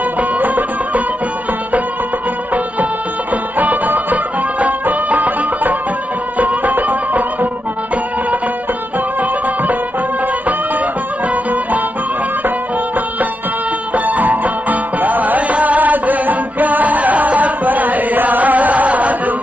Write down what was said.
فریادم کە فریادم.